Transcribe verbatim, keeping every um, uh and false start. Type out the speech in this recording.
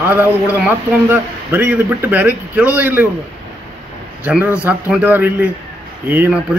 ಅದಾವ್ದು ಕೊಡ್ದ ಮತ್ತೊಂದು ಬರೀ ಇದು ಬಿಟ್ಟು ಬೇರೆ ಕೇಳೋದೇ ಇಲ್ಲ ಇವ್ರು. ಜನರು ಸತ್ತು ಹೊಂಟಿದಾರೆ ಇಲ್ಲಿ. ಏನ.